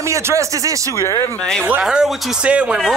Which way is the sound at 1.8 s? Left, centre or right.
Centre.